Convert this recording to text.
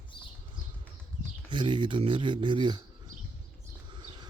Nereye gidiyor? Nereye? Nereye?